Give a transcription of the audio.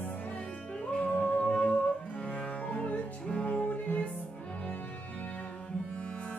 And blow, all to despair.